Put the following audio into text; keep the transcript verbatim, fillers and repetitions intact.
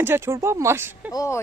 Pancar çorbam var. Oo.